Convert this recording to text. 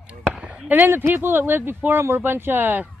And then the people that lived before them were a bunch of